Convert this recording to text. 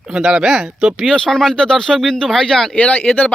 এখন দাঁড়াবে। হ্যাঁ, তো প্রিয় সম্মানিত দর্শক বিন্দু ভাইজান, এরা এদের।